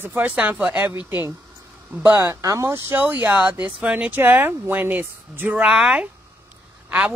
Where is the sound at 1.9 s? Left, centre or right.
Right.